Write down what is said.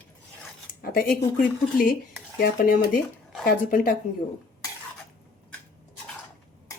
आता एक उकळी फुटली की आपण यामध्ये काजू पण टाकून घेऊ.